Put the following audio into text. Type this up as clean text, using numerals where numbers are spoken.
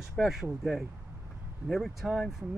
Special day. And every time from